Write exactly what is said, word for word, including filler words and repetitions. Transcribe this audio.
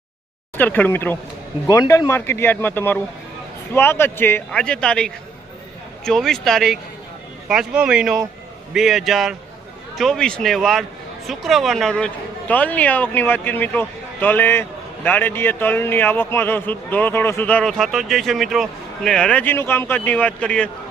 નમસ્કાર ખેડૂત મિત્રો, ગોંડલ માર્કેટ યાર્ડમાં તમારું સ્વાગત છે. આજે તારીખ ચોવીસ તારીખ પાંચમો મહિનો બે હજાર ચોવીસને વાર શુક્રવારના રોજ તલની આવકની વાત કરીએ મિત્રો, તલે દાડે દીએ તલની આવકમાં થોડો થોડો થોડો સુધારો થતો જ જાય છે મિત્રો. ને હરાજીનું કામકાજની વાત કરીએ.